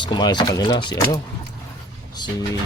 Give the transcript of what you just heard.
Kumain sa kanila si ano, si